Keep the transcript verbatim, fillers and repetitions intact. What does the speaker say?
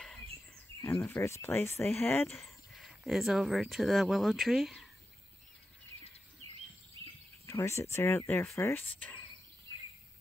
And the first place they head is over to the willow tree. Dorsets are out there first.